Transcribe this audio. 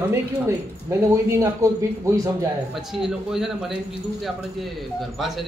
हमें क्यों नहीं? मैंने वही दिन आपको भी वही समझाया। પછી એ લોકોએ છે ને મને એમ કીધું કે આપણે જે ગર્ભાશય.